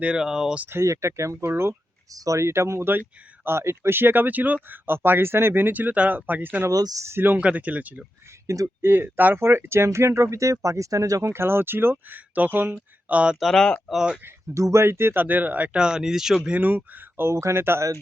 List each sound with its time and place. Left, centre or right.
0.2 s speech: centre
0.7 s speech: right
2.1 s speech: right
6.7 s speech: right
7.2 s speech: right
8.4 s speech: right
8.8 s speech: right
11.3 s speech: right
12.7 s speech: centre
13.4 s speech: centre
13.9 s speech: centre
14.3 s speech: right; by 16.6 s centre
16.6 s speech: right